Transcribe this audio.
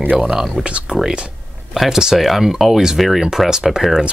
Going on, which is great. I have to say, I'm always very impressed by Perrin's